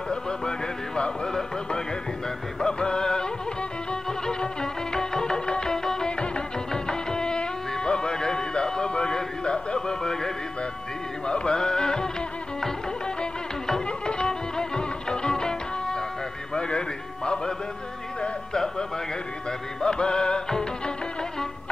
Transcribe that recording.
The ప మ గ రి మ ప ద ప మ గ రి ద ని మ ప రి ప మ గ రి ద ప మ గ రి ద ద ప మ గ రి ద ని మ ప ద రి మ గ రి మ ప ద ని ద ద ప మ గ రి ద ని మ ప.